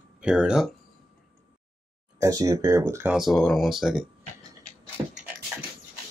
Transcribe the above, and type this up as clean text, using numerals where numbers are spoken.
Pair it up. Actually, pair it with the console. Hold on one second.